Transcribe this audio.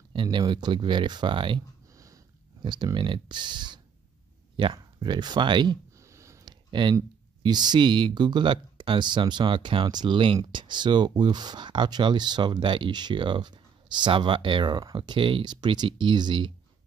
And then we click verify. Just a minute. Yeah, verify. And you see Google and Samsung accounts linked. So we've actually solved that issue of server error. Okay, it's pretty easy.